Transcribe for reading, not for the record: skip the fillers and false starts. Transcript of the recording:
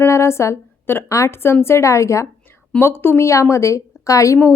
करणार असाल तर 8 चमचे डाळ घ्या. मग तुम्ही यामध्ये काळी मोहरी.